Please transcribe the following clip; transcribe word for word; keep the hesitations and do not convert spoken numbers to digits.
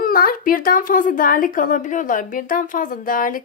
Bunlar birden fazla değerlik alabiliyorlar. Birden fazla değerlik.